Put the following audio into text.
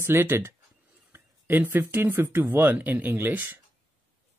Translated in 1551 in English.